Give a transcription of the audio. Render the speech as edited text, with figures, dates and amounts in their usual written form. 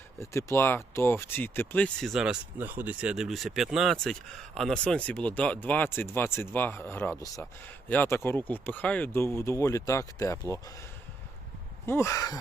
Тепла, то в цій теплиці зараз знаходиться, я дивлюся, 15, а на сонці було 20-22 градуса. Я таку руку впихаю, доволі так тепло. Ну,